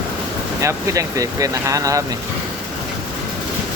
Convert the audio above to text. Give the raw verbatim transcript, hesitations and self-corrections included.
นี่ครับคือจังเสกเป็นอาหารนะครับนี่